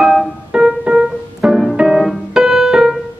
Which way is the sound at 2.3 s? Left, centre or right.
Centre.